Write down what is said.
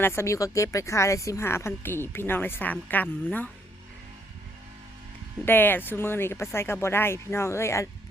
นะสาวบิวก็เก็บไปขายได้15,000 กีบพี่น้อง ได้สามกำเนาะ แดดซุมื้อนี้ก็ไปไสก็บ่ได้พี่น้องเอ้ย